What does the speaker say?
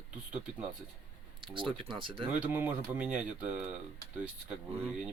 Тут 115. Вот. 115, да? Но это мы можем поменять, это, то есть, как бы, я не